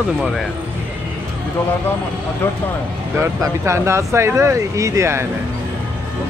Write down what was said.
Oraya. 1 dolar daha mı? Ha, 4 tane. 4 tane. Bir tane daha atsaydı iyiydi yani.